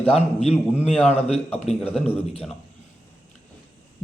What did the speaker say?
தான் உயில் உண்மையானது அப்படிங்கிறத நிரூபிக்கணும்.